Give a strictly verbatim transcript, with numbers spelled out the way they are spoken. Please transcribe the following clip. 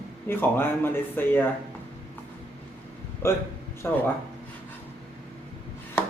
นี่ของอะไรมาเลเซีย เอ้ย ใช่เหรอวะ